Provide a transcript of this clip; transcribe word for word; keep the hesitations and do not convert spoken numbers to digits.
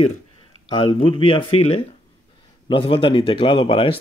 Ir al boot via file, no hace falta ni teclado para esto.